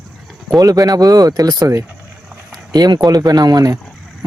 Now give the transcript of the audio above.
కోల్పోయినప్పుడు తెలుస్తుంది ఏం కోల్పోయినామని.